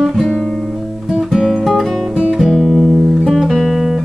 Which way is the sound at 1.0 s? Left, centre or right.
Centre.